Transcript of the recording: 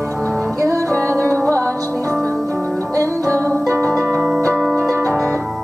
You'd rather watch me from your window.